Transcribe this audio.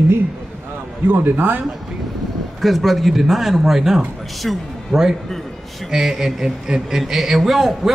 Me. You gonna deny him? Because, brother, you're denying him right now. Like, shoot. Right? And we don't.